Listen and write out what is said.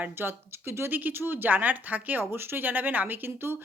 যদি কিছু জানার থাকে অবশ্যই জানাবেন। আমি কিন্তু